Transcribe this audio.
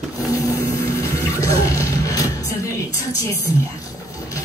적을 처치했습니다.